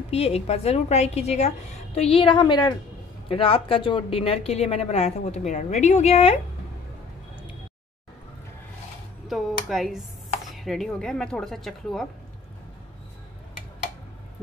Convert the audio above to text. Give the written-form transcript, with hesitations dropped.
है, एक बार ज़रूर ट्राई कीजिएगा। तो ये रहा मेरा रात का जो डिनर के लिए मैंने बनाया था, वो तो मेरा रेडी हो गया है। तो गाइस रेडी हो गया, मैं थोड़ा सा चख लूँ अब।